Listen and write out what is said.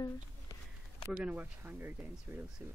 We're gonna watch Hunger Games real soon.